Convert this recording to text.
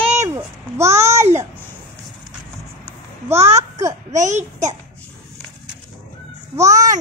Wall, walk, wait, want.